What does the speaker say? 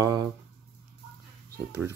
5. So 3.